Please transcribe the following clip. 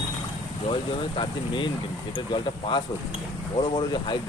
জল জমে তার যে মেন যেটা জলটা পাস হচ্ছে, বড় বড় যে হাই।